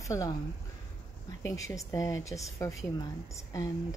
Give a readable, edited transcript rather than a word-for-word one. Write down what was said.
For long. I think she was there just for a few months, and